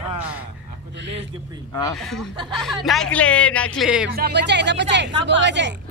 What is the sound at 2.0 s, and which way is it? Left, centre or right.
Speech, centre.